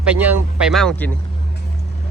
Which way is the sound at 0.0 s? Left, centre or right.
Centre.